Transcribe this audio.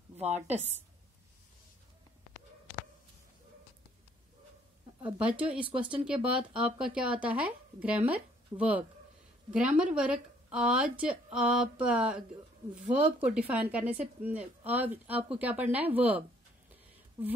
Watts. बच्चों, इस question के बाद आपका क्या आता है? Grammar work. Grammar work आज आप वर्ब को डिफाइन करने से आपको क्या पढ़ना है? वर्ब।